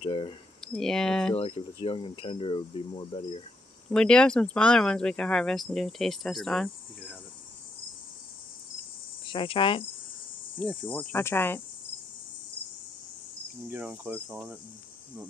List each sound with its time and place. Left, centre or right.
0.0 s speech: centre
0.7 s speech: centre
1.3 s speech: left
3.9 s speech: centre
9.2 s cricket: centre
10.6 s cricket: centre
13.7 s speech: centre